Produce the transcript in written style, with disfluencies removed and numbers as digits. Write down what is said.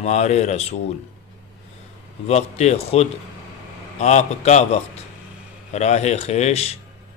हमारे रसूल। वक्त खुद आपका वक्त, राह ख़ेश।